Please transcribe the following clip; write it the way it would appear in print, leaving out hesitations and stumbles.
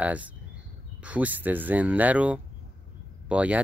از پوست زنده رو باید.